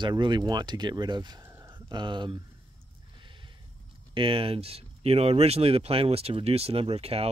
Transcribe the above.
I really want to get rid of. And, you know, originally the plan was to reduce the number of cows.